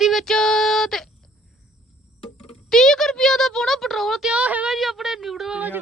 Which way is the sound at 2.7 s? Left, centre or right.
Centre.